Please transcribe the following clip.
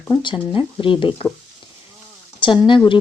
ಚೆನ್ನಾಗಿ ಹುರಿಬೇಕು. ಚೆನ್ನಾಗಿ ಹುರಿ.